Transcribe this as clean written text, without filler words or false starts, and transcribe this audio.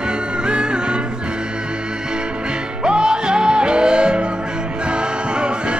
Oh, yeah.